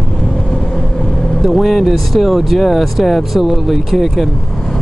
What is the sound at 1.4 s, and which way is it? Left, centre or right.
Speech, centre.